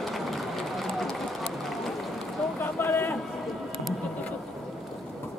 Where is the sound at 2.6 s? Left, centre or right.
Left.